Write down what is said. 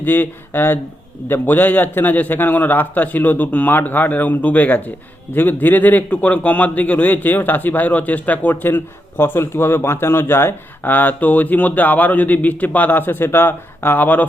যে বোঝাই যাচ্ছে না যে সেখানে কোনো রাস্তা ছিল, দুটো মাঠ ঘাট এরকম ডুবে গেছে। ধীরে ধীরে একটু করে কমার দিকে রয়েছে। চাষি ভাইরাও চেষ্টা করছেন ফসল কীভাবে বাঁচানো যায়। তো ইতিমধ্যে আবারও যদি বৃষ্টিপাত আসে সেটা আবারও।